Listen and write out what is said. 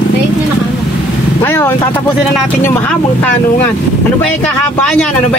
Ngayon, tatapusin na natin yung mahabang tanungan. Ano ba yung kahaba niyan? Ano ba